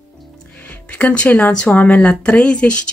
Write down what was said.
Pe când ceilalți oameni la 30.